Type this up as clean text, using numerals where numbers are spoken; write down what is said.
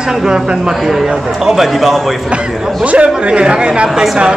Siyang girlfriend material, diba? Ako ba? Di ba ako boyfriend material? Siyempre, kaya inaantay namin.